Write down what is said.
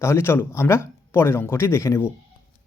তাহলে চলো আমরা পরের অঙ্কটি দেখে নেব।